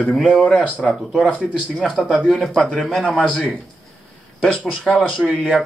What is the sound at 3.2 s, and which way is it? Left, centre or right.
Speech, left.